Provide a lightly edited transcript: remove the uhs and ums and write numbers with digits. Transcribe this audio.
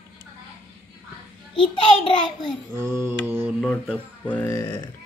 इथे आहे driver. Oh, not a fair.